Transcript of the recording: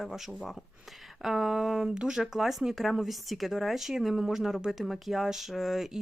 Вашу увагу. Дуже класні кремові стіки, до речі, ними можна робити макіяж. І